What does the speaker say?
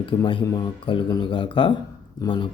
మహిమ కలుగునుగాక. మన.